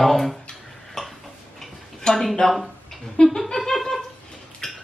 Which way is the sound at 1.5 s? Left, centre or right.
Centre.